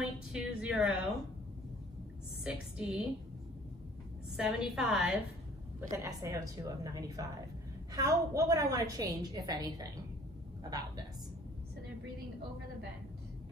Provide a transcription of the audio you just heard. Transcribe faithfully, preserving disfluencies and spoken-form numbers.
Point two zero, sixty, seventy-five with an S A O two of ninety-five. How, what would I want to change, if anything, about this? So they're breathing over the vent.